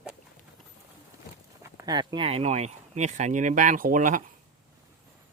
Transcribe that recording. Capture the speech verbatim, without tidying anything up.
พลาดง่ายหน่อย นี่ขันอยู่ในบ้านโคนแล้วครับ